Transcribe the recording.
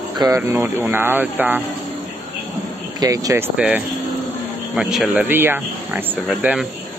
Cărnuri una alta. Ok, aici este măcelăria. Hai să vedem.